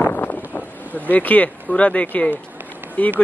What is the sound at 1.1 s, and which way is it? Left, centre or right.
Speech, left.